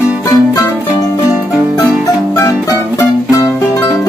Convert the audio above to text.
(no speech)